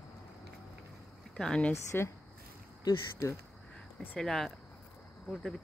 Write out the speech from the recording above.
Bir tanesi düştü. Mesela burada bir